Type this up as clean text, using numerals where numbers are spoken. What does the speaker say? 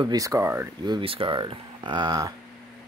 Would be scarred. You would be scarred.